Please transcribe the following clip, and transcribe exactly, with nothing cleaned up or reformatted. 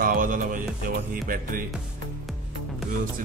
आवाज आला पाहिजे, तेव्हा ही बॅटरी व्यवस्थित.